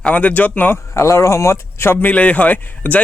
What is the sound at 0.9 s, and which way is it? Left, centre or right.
Speech, left.